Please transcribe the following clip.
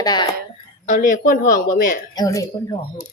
ดา เอาเลขคนท้องบ่แม่ เออ เลขคนท้องลูก